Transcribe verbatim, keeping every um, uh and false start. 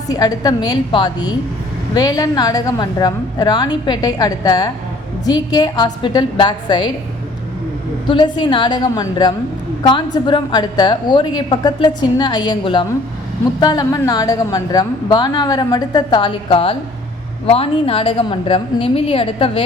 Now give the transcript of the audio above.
அடுத்த மேல்பாதி வேலன் நாடக மன்றம், ராணிப்பேட்டை அடுத்த G K hospital back side Thulasi நாடக மன்றம், காஞ்சிபுரம் அடுத்த ஓரிகை பக்கத்தில் சின்ன ஐயங்குளம் முத்தாலம்மன் நாடக மன்றம், பானாவரம் அடுத்த தாலிக்கால் வாணி நாடக மன்றம், நெமிலி அடுத்த.